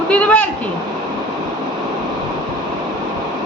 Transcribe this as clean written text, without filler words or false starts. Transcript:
দিয়ে দেবে আর কি।